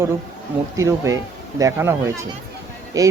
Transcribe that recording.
রূপ মূর্তিরূপে দেখানো হয়েছে। এই।